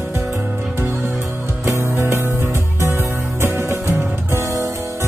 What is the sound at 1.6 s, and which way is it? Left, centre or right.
Music, right.